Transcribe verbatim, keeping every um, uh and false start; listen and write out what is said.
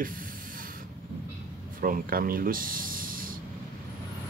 From Camillus.